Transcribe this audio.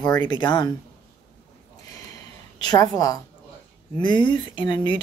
Already begun. Traveler, move in a new